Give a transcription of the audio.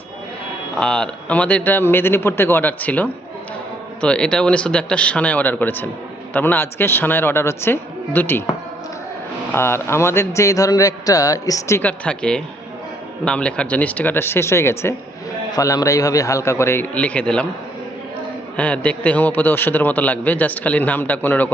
আর আমাদের এটা মেদিনীপুর থেকে অর্ডার ছিল, তো এটা উনি শুধু একটা সানাই অর্ডার করেছেন। তার মানে আজকে সানাইয়ের অর্ডার হচ্ছে দুটি। আর আমাদের যে এই ধরনের একটা স্টিকার থাকে নাম লেখার জন্য, স্টিকারটা শেষ হয়ে গেছে, ফলে আমরা এইভাবে হালকা করে লিখে দিলাম। হ্যাঁ, দেখতে হোমিওপ্যাথি ওষুধের মতো লাগবে, জাস্ট খালি নামটা কোনো রকম।